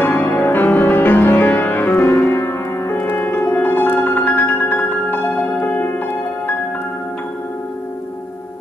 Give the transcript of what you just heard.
(no speech)